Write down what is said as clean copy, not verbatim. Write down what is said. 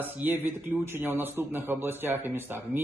Є відключення у наступних областях і містах.